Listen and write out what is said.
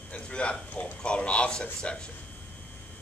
and through that hole, called an offset section.